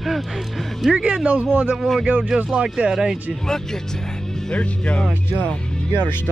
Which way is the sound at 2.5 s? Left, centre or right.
Centre.